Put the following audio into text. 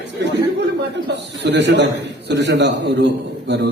സുരേഷ് ഏട്ടാ, ഒരു.